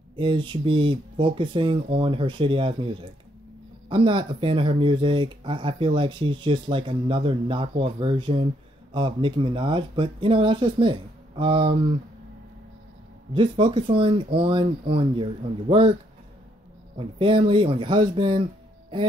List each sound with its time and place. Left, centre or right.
0.1 s speech: centre
13.3 s speech: centre
16.9 s speech: centre